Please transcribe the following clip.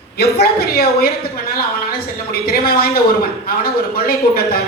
எவ்வளோ பெரிய உயரத்துக்கு வேணாலும் அவனால செல்ல முடியும். திறமை வாய்ந்த ஒருவன். அவனை ஒரு கொள்ளை கூட்டத்தார்.